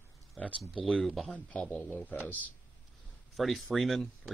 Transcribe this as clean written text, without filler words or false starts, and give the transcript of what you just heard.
That's blue behind Pablo Lopez. Freddie Freeman,